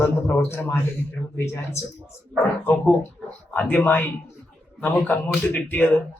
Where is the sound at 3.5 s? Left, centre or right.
Left.